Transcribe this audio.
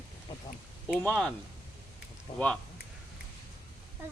Oman. वा.